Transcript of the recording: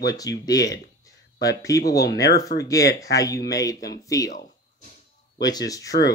What you did, but people will never forget how you made them feel. Which is true.